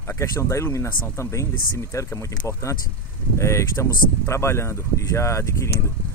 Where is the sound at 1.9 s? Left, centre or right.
Left.